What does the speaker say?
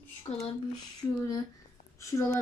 Şu kadar bir şöyle şuralar.